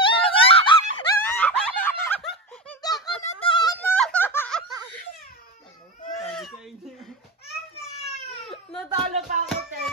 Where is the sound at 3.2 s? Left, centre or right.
Left.